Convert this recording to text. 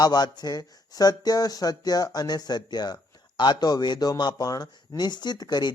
આ વાત છે સત્ય, સત્ય અને સત્ય. આ તો વેદોમાં પણ નિશ્ચિત કરી.